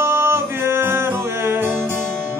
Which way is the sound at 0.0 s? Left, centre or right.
Right.